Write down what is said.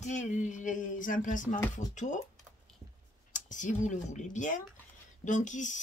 Les emplacements photos, si vous le voulez bien. Donc ici,